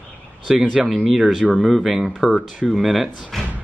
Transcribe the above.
So you can see how many meters you were moving per 2 minutes.